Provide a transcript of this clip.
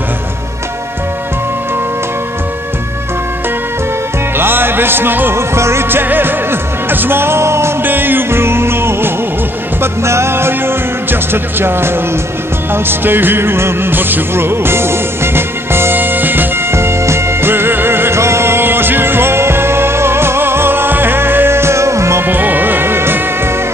Life is no fairy tale, as one day you will know. But now you're just a child, I'll stay here and watch you grow. Because you're all I have, my boy.